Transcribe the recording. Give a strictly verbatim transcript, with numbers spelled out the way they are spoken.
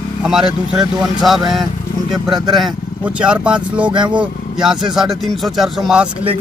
हमारे दूसरे दुवन साहब हैं, उनके ब्रदर हैं, वो चार पांच लोग हैं, वो यहाँ से साढ़े तीन सौ चार सौ मास्क ले।